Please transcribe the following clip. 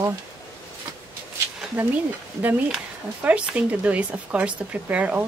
The first thing to do is, of course, to prepare all